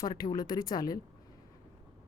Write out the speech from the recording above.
ठेवलं तरी चालेल.